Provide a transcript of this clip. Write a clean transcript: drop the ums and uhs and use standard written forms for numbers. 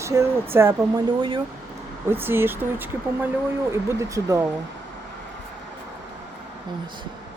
Це помалюю, оці штучки помалюю, і буде чудово. Ось.